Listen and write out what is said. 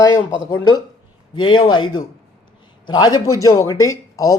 ఆదాయం 11, వ్యయం 5, రాజపూజ్యం 1,